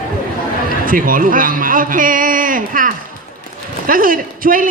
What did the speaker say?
ที่ขอลูกรังมา โอเคค่ะ ก็คือช่วย